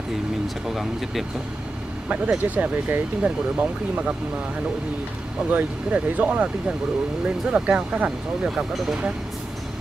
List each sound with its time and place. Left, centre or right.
0.7 s speech: centre
2.0 s speech: right
3.2 s speech: right
5.5 s speech: right